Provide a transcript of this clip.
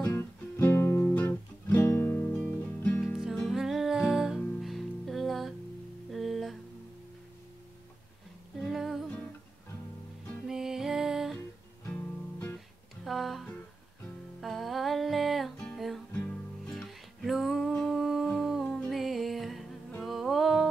So in love, love, love, Lumiere, darling, Lumiere.